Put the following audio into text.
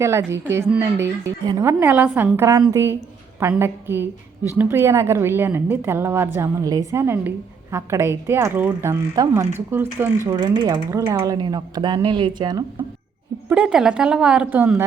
ఇలా జీకేసిందండి. జనవరి నెల సంక్రాంతి పండక్కి విష్ణుప్రియ నగర్ వెళ్ళానండి. తెల్లవారుజామున లేచానండి. అక్కడైతే ఆ రోడ్డు అంతా మంచు కురుస్తుంది చూడండి. ఎవరు లేవాలి, నేను ఒక్కదాన్నే లేచాను. ఇప్పుడే తెల్లవారుతుందా.